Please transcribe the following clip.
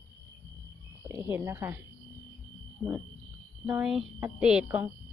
เห็นแล้วค่ะ มืด น้อยอัปเดตของ